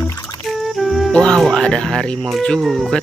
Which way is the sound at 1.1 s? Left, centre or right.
Centre.